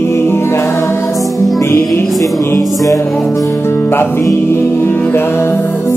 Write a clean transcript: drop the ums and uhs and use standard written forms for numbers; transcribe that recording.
Nás bílý zimní svět, baví nás.